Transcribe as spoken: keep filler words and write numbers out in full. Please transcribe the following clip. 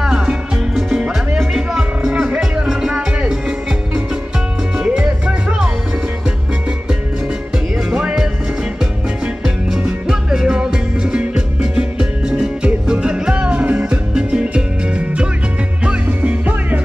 Para mi amigo Rogelio Hernández. Y eso es todo. Y eso es Juan de Dios y sus teclados. Uy, uy, uy.